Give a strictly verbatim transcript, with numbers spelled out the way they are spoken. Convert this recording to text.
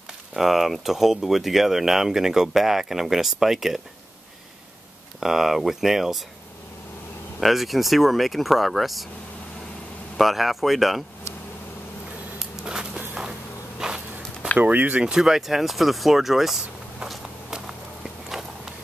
Um, to hold the wood together. Now I'm gonna go back and I'm gonna spike it uh, with nails. As you can see, we're making progress. About halfway done. So we're using two by tens for the floor joists.